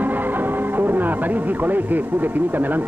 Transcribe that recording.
Torna a Parigi colei che fu definita nell'ante